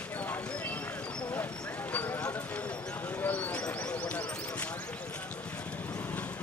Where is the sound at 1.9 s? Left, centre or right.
Left.